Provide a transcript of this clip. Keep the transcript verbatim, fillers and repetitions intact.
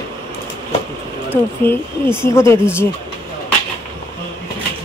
तो फिर इसी को दे दीजिए।